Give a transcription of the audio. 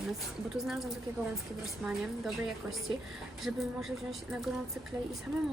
Bo tu znalazłam takie gałązki w Rossmannie, dobrej jakości, żeby może wziąć na gorący klej i samemu.